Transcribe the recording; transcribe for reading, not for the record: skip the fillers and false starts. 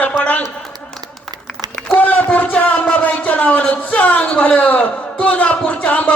Padang. कोल्हापूरच्या अंबाबाईच्या नावानं चांग भलं, तुळजापूरच्या अंबा.